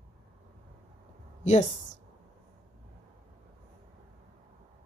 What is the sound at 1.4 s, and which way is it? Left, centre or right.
Speech, left.